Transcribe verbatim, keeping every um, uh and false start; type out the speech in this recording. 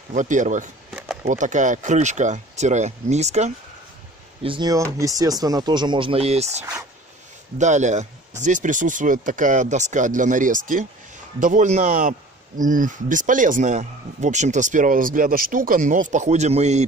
Во-первых, вот такая крышка-миска. Из нее, естественно, тоже можно есть. Далее, здесь присутствует такая доска для нарезки. Довольно бесполезная, в общем-то, с первого взгляда штука, но в походе мы